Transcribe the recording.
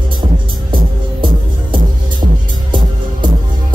(no speech)